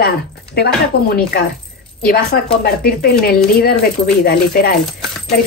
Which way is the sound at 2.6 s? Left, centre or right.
Left.